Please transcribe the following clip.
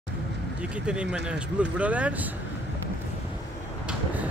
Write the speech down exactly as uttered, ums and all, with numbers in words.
I aquí tenim en els Blues Brothers.